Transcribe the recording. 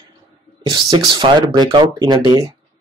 If 6 fires break out in a day,